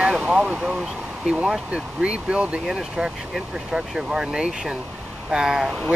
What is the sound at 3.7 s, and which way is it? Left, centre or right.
Speech, centre.